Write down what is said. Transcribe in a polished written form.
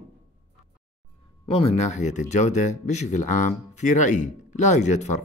ومن ناحية الجودة بشكل عام في رأيي لا يوجد فرق.